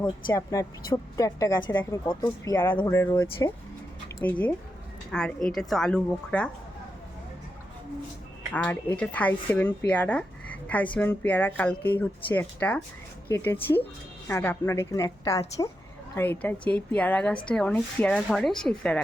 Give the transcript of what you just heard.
হচ্ছে আপনার ছোট্ট একটা গাছে দেখেন কত পেয়ারা ধরে রয়েছে, এই যে। আর এটা তো আলু বোখরা, আর এটা থাই 7 পেয়ারা। থাই 7 পেয়ারা কালকেই হচ্ছে একটা কেটেছি, আর আপনার এখানে একটা আছে। আর এটা যেই পেয়ারা গাছটায় অনেক পেয়ারা ধরে সেই পেয়ারা।